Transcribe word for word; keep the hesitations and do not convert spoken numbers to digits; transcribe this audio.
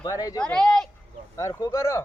ઉભા રહેજો. અરે. હરખું કરો.